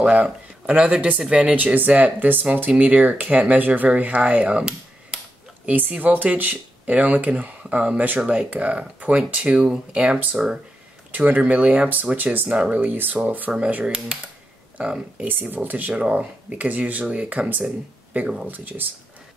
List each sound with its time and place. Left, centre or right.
0.0 s speech: right
5.7 s speech: right
11.1 s speech: right
13.8 s speech: centre
15.5 s speech: right
15.9 s speech: right
18.5 s speech: right